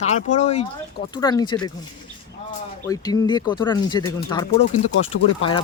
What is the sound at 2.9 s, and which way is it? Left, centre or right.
Speech, centre.